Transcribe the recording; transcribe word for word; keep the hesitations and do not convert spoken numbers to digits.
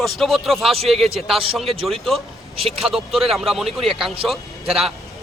প্রশ্নপত্র ফাঁস হয়ে গেছে, তার সঙ্গে জড়িত শিক্ষা দপ্তরের আমরা মনে করি একাংশ যারা।